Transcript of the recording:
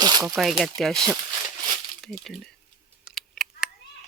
കൊക്കോയൊക്കെ അത്യാവശ്യം ആയിട്ടുണ്ട്.